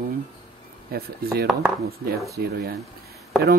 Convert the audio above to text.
F0, mostly F0 yan. Pero